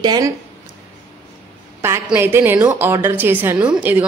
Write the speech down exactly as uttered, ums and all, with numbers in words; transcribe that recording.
Ten ప్యాక్ని అయితే నేను order చేశాను. ఇదిగో.